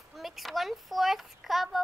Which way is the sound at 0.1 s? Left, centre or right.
Centre.